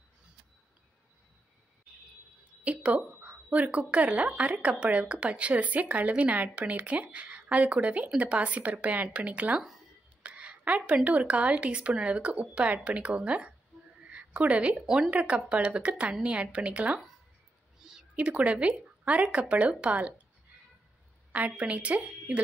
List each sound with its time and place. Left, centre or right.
2.6 s speech: right
10.2 s a sound: right
11.1 s speech: right
14.0 s a sound: right
14.9 s speech: right
18.1 s speech: right
21.5 s speech: right